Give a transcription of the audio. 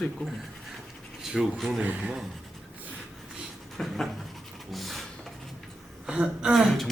있고. 지호 그런 애였구나.